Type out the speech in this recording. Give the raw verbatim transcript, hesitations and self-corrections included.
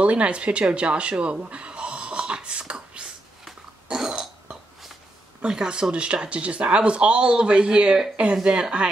Really nice picture of Joshua. Oh, scoops. I got so distracted just now. I was all over here and then I.